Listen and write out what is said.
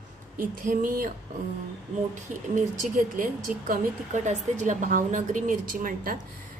इथे मी मोठी मिरची घेतली, जी कमी तिखट असते, जिला भावनगरी मिरची म्हणतात.